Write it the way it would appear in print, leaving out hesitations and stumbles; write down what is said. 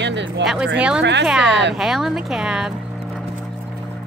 That was Hail in the Cab. Hail in the Cab.